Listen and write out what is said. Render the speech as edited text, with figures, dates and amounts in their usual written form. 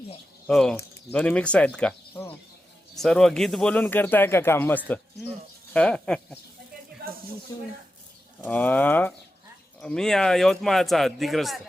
हो, दोन्ही मिक्स आहेत का? हो. सर्व गीत बोलून करताय का काम मस्त? हा? मी यवतमाळचा दिग्रस्त.